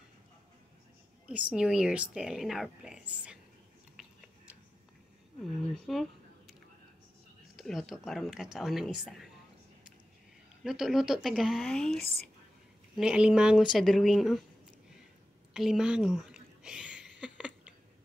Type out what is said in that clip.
It's New Year still in our place. Luto ko aron makakaon ng isa. Luto-luto ta, guys. May alimango sa drawing, oh. Alimango.